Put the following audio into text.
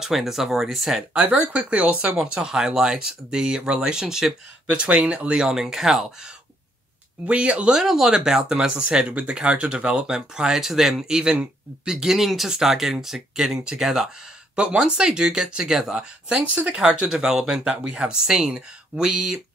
To end, as I've already said. I very quickly also want to highlight the relationship between Leon and Cal. We learn a lot about them, as I said, with the character development prior to them even beginning to start getting together. But once they do get together, thanks to the character development that we have seen, we